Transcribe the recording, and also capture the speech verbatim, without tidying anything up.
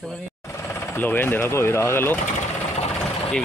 लो भाई अंधेरा तो हो ही रहा। लो।